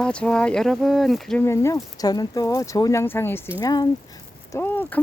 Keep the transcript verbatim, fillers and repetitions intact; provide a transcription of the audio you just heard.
아, 좋아. 여러분, 그러면요, 저는 또 좋은 영상이 있으면 또.